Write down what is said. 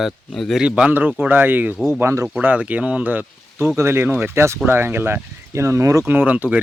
ಗರಿ ಬಂದರೂ ಕೂಡ, ಈಗ ಹೂ ಬಂದರೂ ಕೂಡ ಅದಕ್ಕೆ ಏನೋ ಒಂದು ತೂಕದಲ್ಲಿ ಏನೂ ವ್ಯತ್ಯಾಸ ಕೂಡ ಆಗಂಗಿಲ್ಲ. ಏನು 100ಕ್ಕೆ 100 ಅಂತೂ ಗರಿ.